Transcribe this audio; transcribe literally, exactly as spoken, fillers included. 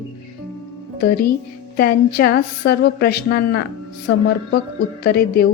तरी त्यांच्या सर्व प्रश्नांना समर्पक उत्तरे देऊ.